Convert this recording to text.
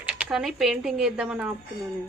కానీ పెయింటింగ్ వేద్దామని ఆపుతున్నాను నేను.